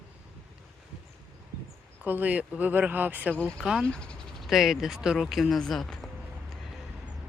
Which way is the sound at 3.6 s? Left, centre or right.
Centre.